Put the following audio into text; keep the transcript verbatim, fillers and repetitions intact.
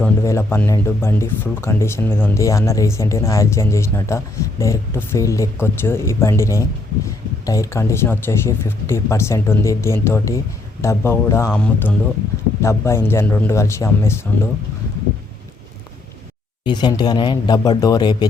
రెండు వేల పన్నెండు బండి ఫుల్ కండిషన్ మీద ఉంది. అన్న రీసెంట్గా ఆయిల్ చేంజ్ చేసినట్ట. డైరెక్ట్ ఫీల్డ్ ఎక్కొచ్చు ఈ బండిని. టైర్ కండిషన్ వచ్చేసి ఫిఫ్టీ పర్సెంట్ ఉంది. దీంతో డబ్బా కూడా అమ్ముతుండు. డబ్బా ఇంజన్ రెండు కలిసి అమ్మేస్తుండు. రీసెంట్గానే డబ్బా డోర్ వేపి.